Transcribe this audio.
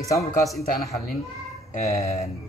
Examplekaas intaana xalin.